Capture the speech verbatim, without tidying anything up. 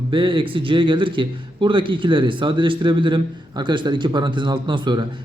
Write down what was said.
B eksi C gelir ki buradaki ikileri sadeleştirebilirim. Arkadaşlar iki parantezin altından sonra.